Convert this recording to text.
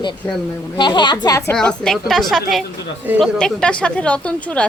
খেয়াল নাই মনে হয়। হ্যাঁ হ্যাঁ, আছে আছে, প্রত্যেকটার সাথে রতনচূড়।